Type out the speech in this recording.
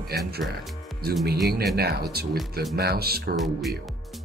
and drag, zooming in and out with the mouse scroll wheel.